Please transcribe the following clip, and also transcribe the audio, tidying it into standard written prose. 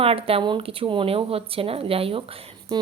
আর তেমন কিছু মনেও হচ্ছে না। যাই হোক।